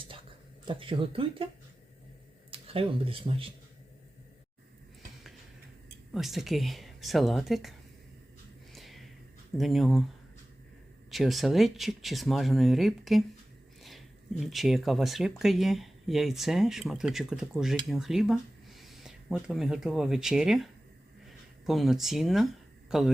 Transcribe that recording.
Так. Так що готуйте, хай вам буде смачно. Ось такий салатик. До нього чи оселедчик, чи смаженої рибки, чи яка у вас рибка є, яйце, шматочок такого житнього хліба. От вам і готова вечеря. Повноцінна.